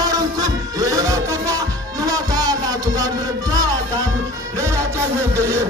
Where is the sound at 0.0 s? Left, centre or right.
Centre.